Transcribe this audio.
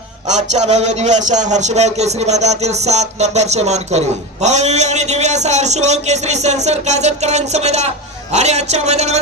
आजच्या भव्य दिव्य अशा हर्षभाऊ केसरी मैदानातील 7 नंबरचे मानकरी. भव्य आणि दिव्य असा हर्षभाऊ केसरी संसर काजतकरांचं मैदान आणि आजच्या मैदानामध्ये.